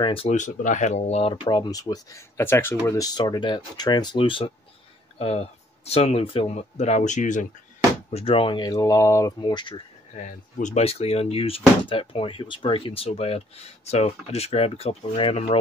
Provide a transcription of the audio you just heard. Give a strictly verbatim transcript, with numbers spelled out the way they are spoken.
Translucent, but I had a lot of problems with, that's actually where this started at. The translucent uh, Sunlu filament that I was using was drawing a lot of moisture and was basically unusable at that point. It was breaking so bad. So I just grabbed a couple of random rolls.